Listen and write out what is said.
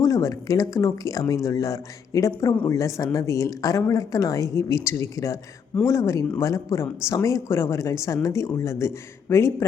மூலவர் கிழக்கு நோக்கி அமைந்துள்ளார். இடப்புறம் உள்ள சன்னதியில் அறம் வளர்த்த நாயகி வீற்றிருக்கிறார். மூலவரின் வலப்புறம் சமயக்குரவர்கள் சன்னதி உள்ளது.